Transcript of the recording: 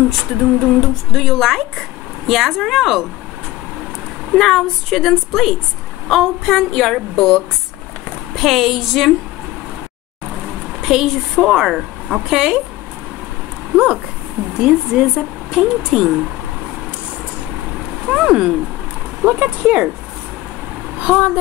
Do you like? Yes or no? Now, students, please open your books, page 4, okay? Look, this is a painting. Look at here. Roda.